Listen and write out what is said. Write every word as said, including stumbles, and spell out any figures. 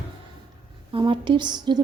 আমার টিপস যদি।